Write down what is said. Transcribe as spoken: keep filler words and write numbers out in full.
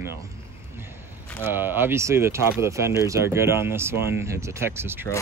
Though. Uh, obviously the top of the fenders are good on this one. It's a Texas truck.